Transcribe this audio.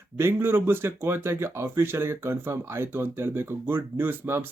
Bengaluru ಬುಲ್ಸ್ಗೆ coach ಆಗಿ official ಆಗಿ confirm ಆಯ್ತು ಅಂತ ಹೇಳ್ಬೇಕು. Good news moms.